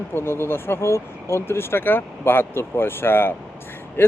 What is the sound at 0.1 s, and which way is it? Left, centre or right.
Speech, left.